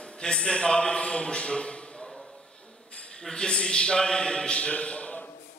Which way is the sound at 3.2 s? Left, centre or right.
Centre.